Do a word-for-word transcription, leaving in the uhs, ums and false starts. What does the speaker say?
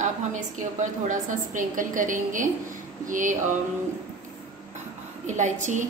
अब हम इसके ऊपर थोड़ा सा स्प्रिंकल करेंगे ये इलायची।